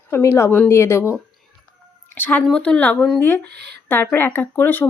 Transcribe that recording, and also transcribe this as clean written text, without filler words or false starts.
আমি লবণ দিয়ে দেবো। স্বাদ মতন লবণ দিয়ে তারপর এক এক করে।